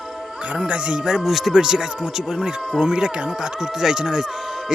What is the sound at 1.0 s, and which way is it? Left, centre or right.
Speech, centre.